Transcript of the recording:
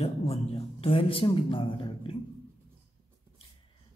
1 जा, तो एलसीएम कितना आ गया डायरेक्टली?